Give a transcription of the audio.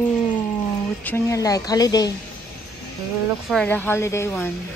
Ooh, which one you like? Holiday. We will look for the holiday one.